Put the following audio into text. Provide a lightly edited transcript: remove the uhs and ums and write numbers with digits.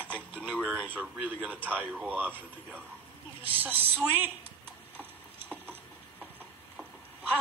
I think the new earrings are really going to tie your whole outfit together. You're so sweet.